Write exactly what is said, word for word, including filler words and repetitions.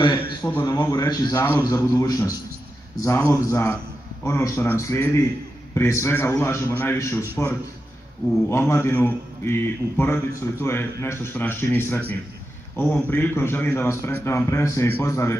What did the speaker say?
Je, slobodno mogu reći, zalog za budućnost, zalog za ono što nam slijedi. Prije svega ulažemo najviše u sport, u omladinu i u porodicu i to je nešto što nas čini sretnim. Ovom prilikom želim da, vas pre, da vam prenesem i pozdrave.